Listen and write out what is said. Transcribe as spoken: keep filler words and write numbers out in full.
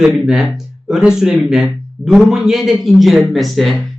Sürebilme, öne sürebilme, durumun yeniden incelenmesi.